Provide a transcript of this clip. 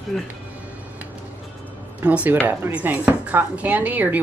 We'll see what happens. What do you think? Cotton candy, or do you